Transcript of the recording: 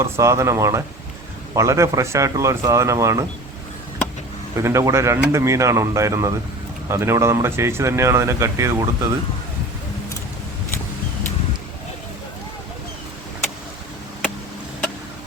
സാധനമാണ്. വളരെ ഫ്രഷ് ആയിട്ടുള്ള ഒരു സാധനമാണ്. ഇതിന്റെ കൂടെ രണ്ട് മീനാണ് ഉണ്ടായിരുന്നത്. അതിനിവിടെ നമ്മുടെ ചേച്ചി തന്നെയാണ് അതിനെ കട്ട് ചെയ്ത് കൊടുത്തത്.